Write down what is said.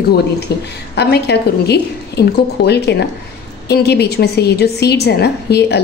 भिगो दी थी। अब मैं क्या करूँगी, इनको खोल के ना इनके बीच में से ये जो सीड्स हैं ना ये।